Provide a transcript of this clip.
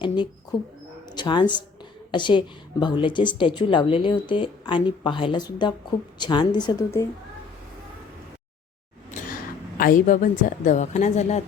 यांनी खूप छान असे बाहुल्याचे स्टॅच्यू लावलेले होते आणि पाहायलासुद्धा खूप छान दिसत होते. आईबाबांचा दवाखाना झाला.